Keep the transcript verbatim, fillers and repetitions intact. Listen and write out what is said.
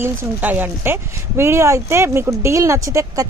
Deals ఉంటాయి అంటే video అయితే మీకు డీల్ నచ్చితే.